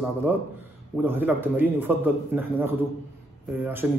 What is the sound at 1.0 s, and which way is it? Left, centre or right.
A man's voice, centre.